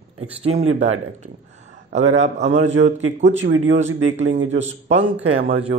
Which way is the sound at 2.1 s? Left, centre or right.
Right.